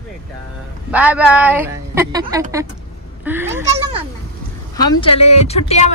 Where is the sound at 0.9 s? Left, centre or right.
Centre.